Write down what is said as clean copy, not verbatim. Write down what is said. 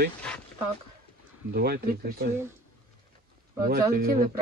Так. Давайте викликайте. Відпрацюємо. Залетіли. Давайте його.